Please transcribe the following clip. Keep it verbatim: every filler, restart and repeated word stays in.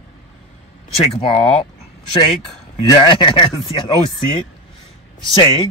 Shake a ball. Shake. Yes. Yes. Oh, see it? Shake.